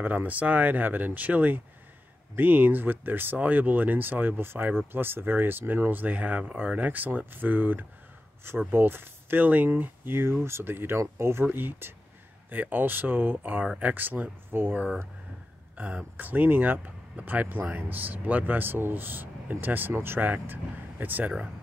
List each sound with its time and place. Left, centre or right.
0.0 s speech: right
11.0 s speech: right
11.4 s speech: right